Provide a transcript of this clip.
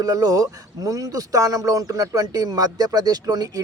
ముందు స్థానంలో ఉంటున్నటువంటి మధ్యప్రదేశ్లోని.